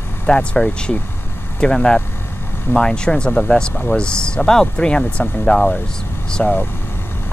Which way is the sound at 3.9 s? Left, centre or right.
Centre.